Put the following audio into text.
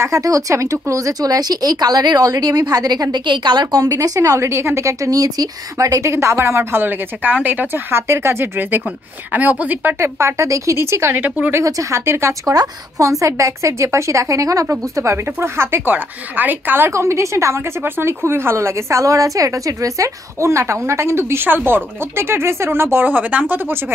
দেখাতে হচ্ছে, আমি একটু ক্লোজে চলে আসি। এই কালারের অলরেডি আমি ভাইদের এখান থেকে এই কালার কম্বিনেশনে অলরেডি এখান থেকে একটা নিয়েছি, বাট এটা কিন্তু আবার আমার ভালো লেগেছে, কারণ এটা হচ্ছে হাতের কাজের ড্রেস। দেখুন আমি অপোজিট পার্টটা দেখিয়ে দিচ্ছি, কারণ এটা পুরোটাই হচ্ছে হাতের কাজ করা। Front side back side যে পাশে দেখাই না কেন আপনারা বুঝতে পারবেন এটা পুরো হাতে করা। আর এই কালার কম্বিনেশনটা আমার কাছে পার্সোনালি খুবই ভালো লাগে। সালোয়ার আছে, এটা হচ্ছে ড্রেসের ওড়নাটা। ওড়নাটা কিন্তু বিশাল বড়, প্রত্যেকটা ড্রেসের ওড়না বড় হবে। দাম কত পড়ছে ভাই?